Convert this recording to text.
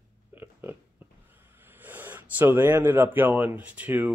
So they ended up going to